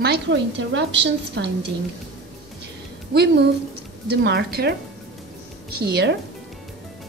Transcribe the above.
Microinterruptions finding. We moved the marker here.